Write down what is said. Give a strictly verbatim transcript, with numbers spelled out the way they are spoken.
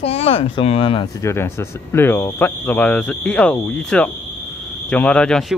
东南松南南十九点四十六分，这把是一二五一次哦，九八大将。